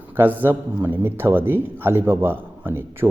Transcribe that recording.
কাজ্জাব মানে মিথ্যাবাদী, আলিবাবা মানে চোর।